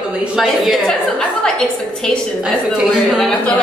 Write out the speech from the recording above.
Like, yeah. I feel like expectations. That's the word. Like, I feel